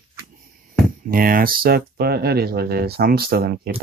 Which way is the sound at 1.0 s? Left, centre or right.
Right.